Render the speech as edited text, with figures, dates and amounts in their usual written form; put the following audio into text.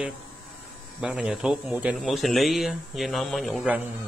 Bác là nhà thuốc mua chai nước muối sinh lý với nó mới nhổ răng.